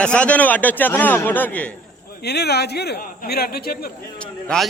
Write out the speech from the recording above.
ప్రసాద్, నువ్వు అడ్డొచ్చేస్తున్నావు ఫోటోకి. ఏంటి రాజుగారు, మీరు అడ్డు వచ్చేస్తున్నారు. రాజు.